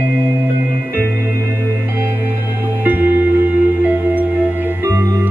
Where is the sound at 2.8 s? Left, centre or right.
Right.